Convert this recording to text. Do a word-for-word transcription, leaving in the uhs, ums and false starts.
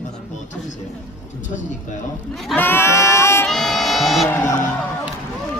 한번 쳐주세요. 좀 처지니까요. 감사합니다.